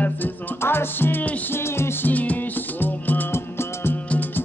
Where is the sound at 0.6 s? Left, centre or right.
Left.